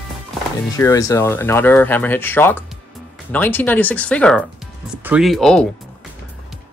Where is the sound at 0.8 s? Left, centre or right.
Centre.